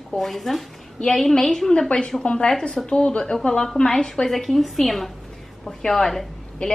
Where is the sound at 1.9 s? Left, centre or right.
Left.